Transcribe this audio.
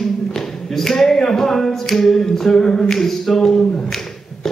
You say your heart's been turned to stone.